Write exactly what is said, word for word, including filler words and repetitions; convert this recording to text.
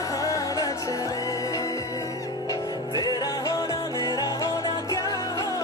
ना चले, तेरा होना मेरा होना क्या।